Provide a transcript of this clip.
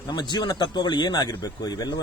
ನಮ್ಮ ಜೀವನ ತತ್ವಗಳು ಏನಾಗಿರ್ಬೇಕು, ಇವೆಲ್ಲವನ್ನು.